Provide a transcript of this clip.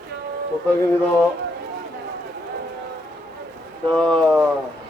부탁입니다. 자.